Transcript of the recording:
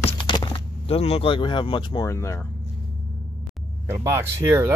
Doesn't look like we have much more in there. Got a box here.